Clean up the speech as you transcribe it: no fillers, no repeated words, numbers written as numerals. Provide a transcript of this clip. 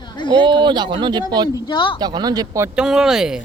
Ua, cas qhov no ntshe pom, cas qhov no ntshe pom coob li.